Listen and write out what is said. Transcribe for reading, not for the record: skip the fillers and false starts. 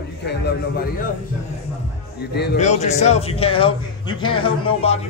You can't love nobody else. You did build yourself. You can't help nobody.